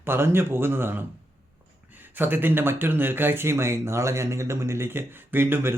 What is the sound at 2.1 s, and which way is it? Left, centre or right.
Speech, right.